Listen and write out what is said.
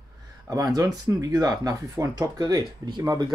Aber ansonsten, wie gesagt, nach wie vor ein Top-Gerät. Bin ich immer begeistert.